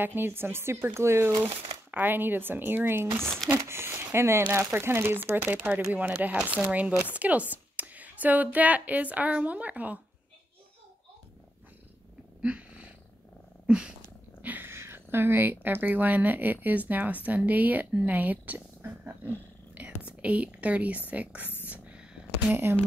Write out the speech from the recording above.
Jack needed some super glue. I needed some earrings. And then for Kennedy's birthday party, we wanted to have some rainbow Skittles. So that is our Walmart haul. All right, everyone, it is now Sunday night. It's 8:36. I am